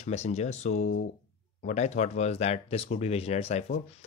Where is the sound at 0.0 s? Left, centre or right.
Left.